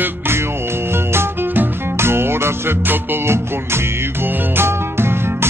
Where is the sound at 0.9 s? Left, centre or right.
Right.